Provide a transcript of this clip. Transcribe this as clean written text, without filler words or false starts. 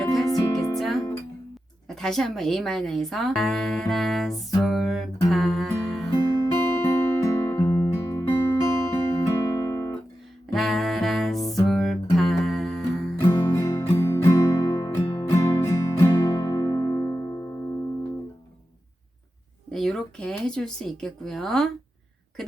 이렇게 할 수 있겠죠? 자, 다시 한번 A 마이너에서 라라 솔 파 라라 솔 파. 네, 이렇게 해줄 수 있겠고요. 그